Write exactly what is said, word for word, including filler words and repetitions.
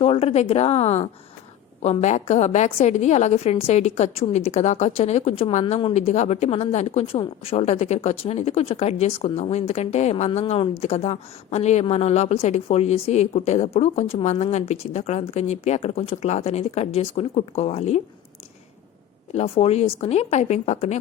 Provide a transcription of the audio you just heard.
Shoulder దగ్గర back back సైడ్ది అలాగే front side ఖర్చు ఉండిద్ది కదా, ఆ ఖర్చు అనేది కొంచెం మందంగా ఉండిద్ది కాబట్టి మనం దాన్ని కొంచెం షోల్డర్ దగ్గర ఖర్చు అనేది కొంచెం కట్ చేసుకుందాము. ఎందుకంటే మందంగా ఉండిద్ది కదా, మళ్ళీ మనం లోపల సైడ్కి ఫోల్డ్ చేసి కుట్టేటప్పుడు కొంచెం మందంగా అనిపించింది అక్కడ, అందుకని చెప్పి అక్కడ కొంచెం క్లాత్ అనేది కట్ చేసుకుని కుట్టుకోవాలి. ఇలా ఫోల్డ్ చేసుకుని పైపింగ్ పక్కనే.